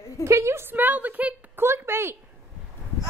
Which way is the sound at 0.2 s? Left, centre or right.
Right.